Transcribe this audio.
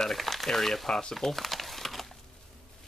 Area possible.